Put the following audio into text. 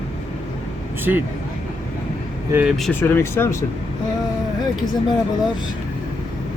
Hüseyin, bir şey söylemek ister misin? Herkese merhabalar.